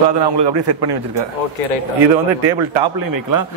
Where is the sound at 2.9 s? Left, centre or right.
Right.